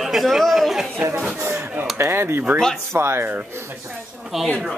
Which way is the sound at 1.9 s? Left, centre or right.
Right.